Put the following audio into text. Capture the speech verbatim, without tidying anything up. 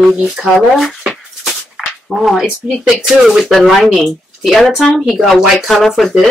Navy color. Oh, it's pretty thick too with the lining. The other time he got white color for this.